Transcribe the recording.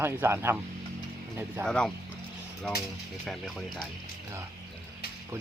ภาคอีสานทำคนไทยอีสาน แล้วลองมีแฟนเป็นคนอีสาน เหรอ